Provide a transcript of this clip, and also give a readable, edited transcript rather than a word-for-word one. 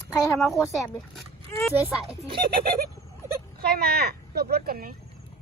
ใครทำมาโคตรแสบเลย สวยใส ใครมาหลบรถก่อนไหม